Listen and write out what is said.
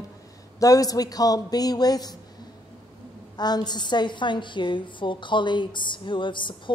those we can't be with, and to say thank you for colleagues who have supported.